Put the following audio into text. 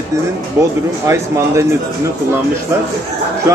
Bodrum Ice Mandalina tütünü kullanmışlar. Şu